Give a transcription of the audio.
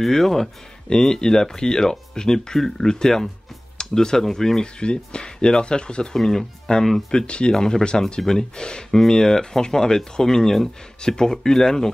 Et il a pris, alors je n'ai plus le terme de ça, donc veuillez m'excuser. Et alors ça, je trouve ça trop mignon. Un petit, alors moi j'appelle ça un petit bonnet, mais franchement elle va être trop mignonne. C'est pour Ulan, donc.